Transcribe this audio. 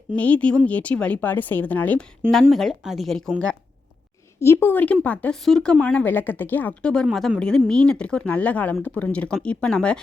நெய் தீபம் ஏற்றி வழிபாடு செய்வதனாலையும் நன்மைகள் அதிகரிக்குங்க. இப்போ வரைக்கும் பார்த்த சுருக்கமான விளக்கத்துக்கே அக்டோபர் மாதம் முடியுது மீனத்திற்கு ஒரு நல்ல காலம்னு புரிஞ்சிருக்கும். இப்போ நம்ம